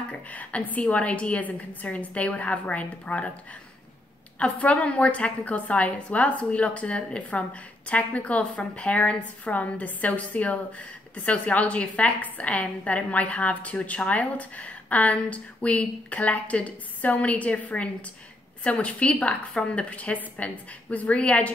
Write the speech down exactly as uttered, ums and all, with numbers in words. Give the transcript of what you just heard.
And see what ideas and concerns they would have around the product. Uh, from a more technical side as well, so we looked at it from technical, from parents, from the social, the sociology effects um, that it might have to a child. And we collected so many different, so much feedback from the participants. It was really educational.